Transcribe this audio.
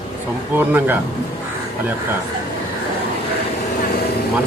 సంపూర్ణంగా వాళ్ళ యొక్క.